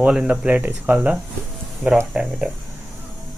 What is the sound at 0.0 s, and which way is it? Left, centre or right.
Speech, centre.